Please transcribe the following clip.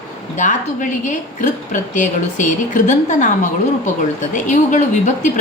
ಧಾತುಗಳಿಗೆ ಕೃತ್ ಪ್ರತ್ಯಯಗಳು ಸೇರಿ ಕೃದಂತ ನಾಮಗಳು ರೂಪುಗೊಳ್ಳುತ್ತದೆ. ಇವುಗಳು ವಿಭಕ್ತಿ.